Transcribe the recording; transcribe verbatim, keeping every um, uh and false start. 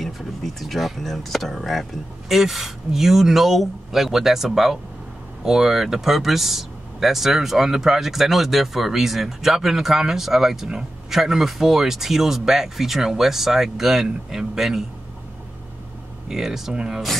For the beat to drop and them to start rapping. If you know like what that's about or the purpose that serves on the project, because I know it's there for a reason, drop it in the comments. I'd like to know. Track number four is Tito's Back featuring Westside Gunn and Benny. Yeah, this is the one I was.